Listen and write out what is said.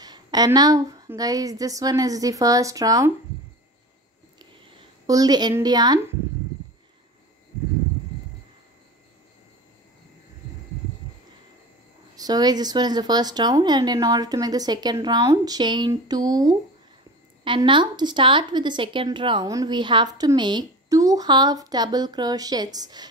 And now guys, this one is the first round. Pull the end yarn. So guys, this one is the first round, and in order to make the second round, chain 2. And now to start with the second round, we have to make 2 half double crochets.